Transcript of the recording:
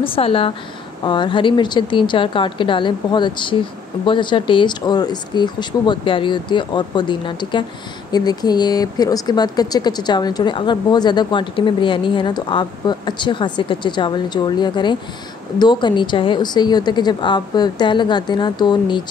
मसाला और हरी मिर्चें 3-4 काट के डालें, बहुत अच्छा टेस्ट और इसकी खुशबू बहुत प्यारी होती है। और पुदीना, ठीक है। ये देखिए, ये फिर उसके बाद कच्चे कच्चे चावल निचोड़ें। अगर बहुत ज़्यादा क्वांटिटी में बिरयानी है ना तो आप अच्छे खासे कच्चे चावल निचोड़ लिया करें, 2 करनी चाहिए। उससे ये होता है कि जब आप तय लगाते हैं ना तो नीचे।